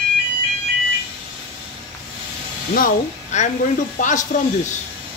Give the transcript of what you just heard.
Now I am going to pass from this.